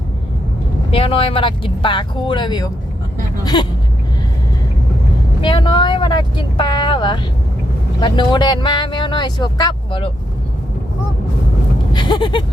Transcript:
แมวน้อยมาดักกินปลาคู่เลยวิว แมวน้อยมาดักกินปลาวะ บัดหนูเดินมาแมวน้อยสวบกับบ่ลูก